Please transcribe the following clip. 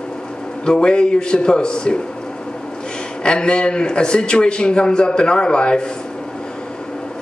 the way you're supposed to. And then a situation comes up in our life.